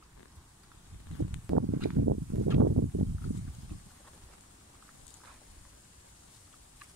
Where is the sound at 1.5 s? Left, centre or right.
Right.